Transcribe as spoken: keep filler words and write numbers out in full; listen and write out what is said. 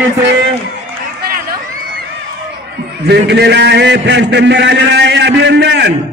तो जिंकलेला आहे, फर्स्ट नंबर आलेला आहे. अभिनंदन.